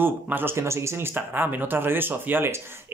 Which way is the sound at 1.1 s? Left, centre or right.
Right.